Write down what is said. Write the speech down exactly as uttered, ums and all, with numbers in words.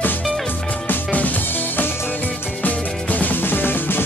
(no speech)